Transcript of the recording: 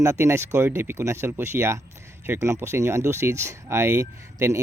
Natin na score, difenoconazole po siya. Share ko lang po sa inyo ang dosage ay 10.